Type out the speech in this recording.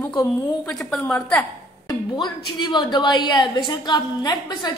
को मुंह पे चप्पल मारता है। बहुत अच्छी दवाई है, बेशक आप नेट पे सर्च।